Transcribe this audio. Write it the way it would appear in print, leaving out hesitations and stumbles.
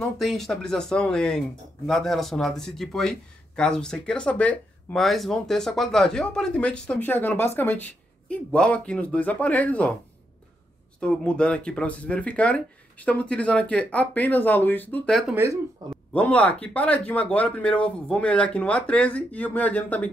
Não tem estabilização nem nada relacionado a desse tipo aí, caso você queira saber, mas vão ter essa qualidade. Eu aparentemente estou me enxergando basicamente igual aqui nos dois aparelhos, ó. Estou mudando aqui para vocês verificarem. Estamos utilizando aqui apenas a luz do teto mesmo. Vamos lá, aqui paradinho agora. Primeiro eu vou me olhar aqui no A13 e eu me olhando também.